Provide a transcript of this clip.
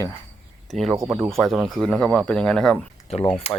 ทีนี้เราก็มาดูไฟตอนกลางคืนนะครับ ว่าเป็นยังไงนะครับ จะลองไฟ